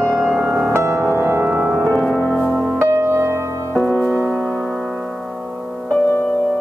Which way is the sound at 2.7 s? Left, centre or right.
Right.